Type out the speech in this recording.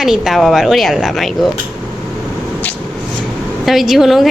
তাও আবার, ওরে আল্লাহ মাই গো, আমি জীবনেও।